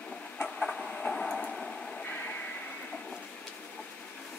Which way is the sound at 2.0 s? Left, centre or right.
Left.